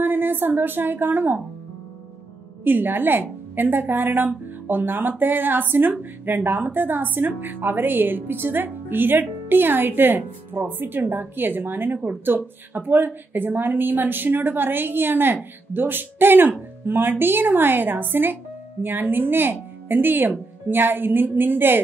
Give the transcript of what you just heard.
യജമാനന് സന്തോഷമായി കാണുമോ? ഇല്ല അല്ലേ? എന്താ കാരണം? ഒന്നാമത്തെ ദാസനും രണ്ടാമത്തെ ദാസനും അവരെ ഏൽപ്പിച്ചത് ഇരട്ടിയായിട്ട് പ്രോഫിറ്റ് ഉണ്ടാക്കി യജമാനന് കൊടുത്തു. അപ്പോൾ യജമാനൻ ഈ മനുഷ്യനോട് പറയുകയാണ്, ദുഷ്ടനും മടിയനുമായ ദാസനെ, ഞാൻ നിന്നെ എന്ത് ചെയ്യും? ഞാൻ നിന്റെ